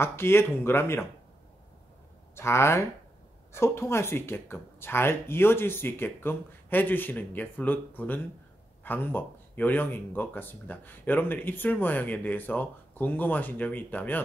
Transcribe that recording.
악기의 동그라미랑 잘 소통할 수 있게끔, 잘 이어질 수 있게끔 해주시는 게 플룻 부는 방법, 요령인 것 같습니다. 여러분들 입술 모양에 대해서 궁금하신 점이 있다면.